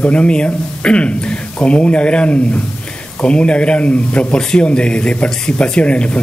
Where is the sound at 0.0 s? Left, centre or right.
Left.